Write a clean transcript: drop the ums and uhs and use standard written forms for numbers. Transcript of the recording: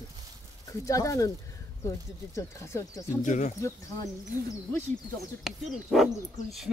그 짜자는 가서 저 삼성 구역 당한 임금이 무엇이 이쁘다고 저렇게 저런 좋은 걸.